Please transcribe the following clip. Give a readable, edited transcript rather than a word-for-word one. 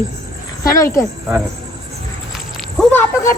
હેડો ઈકન. હા. હું વાતો.